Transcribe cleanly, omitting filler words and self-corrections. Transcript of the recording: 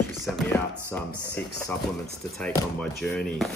She sent me out some 6 supplements to take on my journey.